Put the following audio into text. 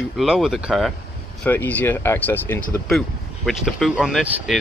Lower the car for easier access into the boot, which the boot on this is